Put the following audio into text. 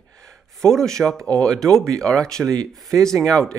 Photoshop or Adobe are actually phasing out